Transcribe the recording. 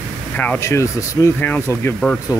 Pouches. The smoothhounds will give birth to